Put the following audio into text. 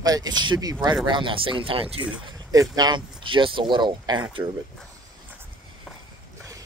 But it should be right around that same time too, if not just a little after. But.